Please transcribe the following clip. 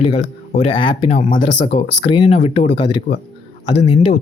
ഒരു ആപ്പിനോ മദ്രസക്കോ സ്ക്രീനിനോ വിട്ടുകൊടുക്കാതിരിക്കുക. അത് നിന്റെ.